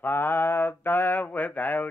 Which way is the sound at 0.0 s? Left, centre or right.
Left.